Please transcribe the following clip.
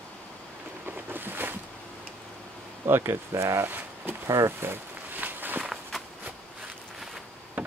Look at that. Perfect.